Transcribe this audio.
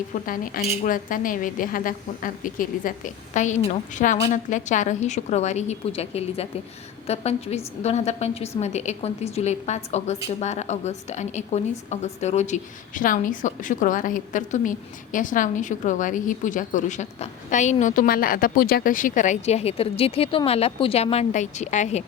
फुटाणे आणि गुळाचा नैवेद्य हा दाखवून आरती केली जाते. ताईंनो, श्रावणातल्या चारही शुक्रवारी ही पूजा केली जाते. तर 2025मध्ये 29 जुलै, 5 August, 12 August आणि 19 ऑगस्ट रोजी श्रावणी शुक्रवार आहेत. तर तुम्ही या श्रावणी शुक्रवारी ही पूजा करू शकता. ताईंनो, तुम्हाला आता पूजा कशी करायची आहे, तर जिथे तुम्हाला पूजा मांडायची आहे.